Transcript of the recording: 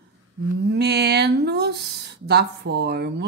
Menos da fórmula.